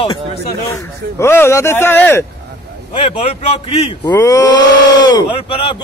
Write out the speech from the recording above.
Força não. Ô, já desce aí! Oi, barulho pro Acrinho. Ô! Barulho para.